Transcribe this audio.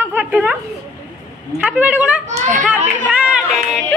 କଟୁନ। Happy birthday କଣ? Happy birthday.